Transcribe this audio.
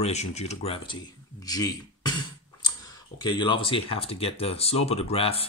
Due to gravity, G. Okay, you'll obviously have to get the slope of the graph.